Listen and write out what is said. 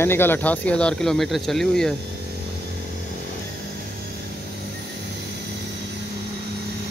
Mechanical 88,000 kilometre चली हुई है।